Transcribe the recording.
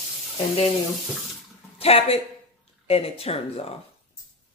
And then you tap it and it turns off.